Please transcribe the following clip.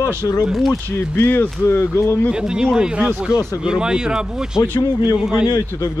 Ваши рабочие без головных уборов, без касок работают. Рабочие, Почему вы меня выгоняете тогда?